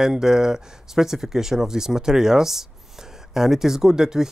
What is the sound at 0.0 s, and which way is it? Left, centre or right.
Speech, centre.